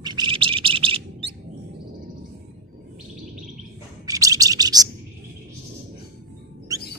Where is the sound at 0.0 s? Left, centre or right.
Centre.